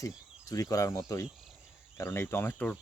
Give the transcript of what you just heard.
চুরি করার মতোই, কারণ এই টমেটোর।